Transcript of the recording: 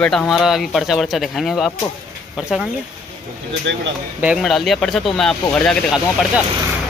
बेटा हमारा अभी पर्चा वर्चा दिखाएंगे आपको। पर्चा कहाँ गया? बैग में डाल दिया पर्चा, तो मैं आपको घर जाके दिखा दूंगा पर्चा।